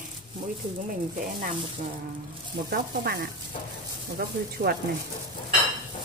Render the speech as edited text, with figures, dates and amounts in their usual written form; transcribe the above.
Mỗi thứ mình sẽ làm một góc các bạn ạ. Một góc dưa chuột này.